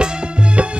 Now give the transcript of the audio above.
(no speech)